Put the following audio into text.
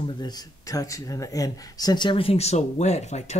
Some of this touch, and since everything's so wet, if I touch